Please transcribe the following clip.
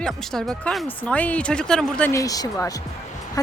Yapmışlar, bakar mısın? Ay, çocukların burada ne işi var?